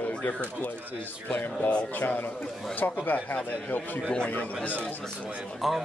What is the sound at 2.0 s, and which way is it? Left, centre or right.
Speech, left.